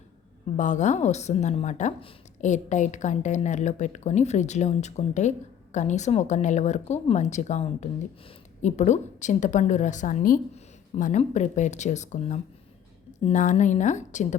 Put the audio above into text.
బాగా వస్తుందన్నమాట. Air tight కంటైనర్లో పెట్టుకొని ఫ్రిడ్జ్లో ఉంచుకుంటే కనీసం ఒక నెల వరకు మంచిగా ఉంటుంది. ఇప్పుడు చింతపండు రసాన్ని మనం ప్రిపేర్ చేసుకుందాం. నానైన చింత.